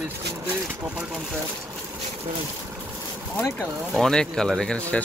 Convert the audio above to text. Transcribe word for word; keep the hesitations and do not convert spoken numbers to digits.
মধ্যে copper contrast, অনেক colour, অনেক কালার এখানে শেষ।